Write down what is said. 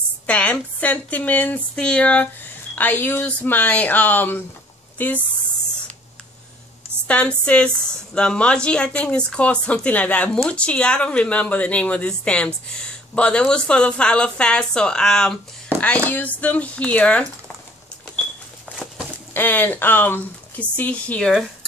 Stamp sentiments there. I use my this Stampzis, the Muji, I think it's called something like that. Muchi, I don't remember the name of these stamps, but it was for the File Fast, so I used them here. And you can see here.